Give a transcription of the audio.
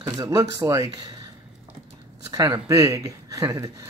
Because it looks like it's kind of big, and it